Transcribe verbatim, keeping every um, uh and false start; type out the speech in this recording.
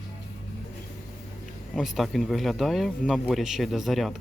Ось так він виглядає. В наборі ще йде зарядка.